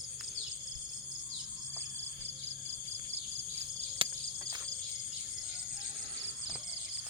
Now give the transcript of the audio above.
(no speech)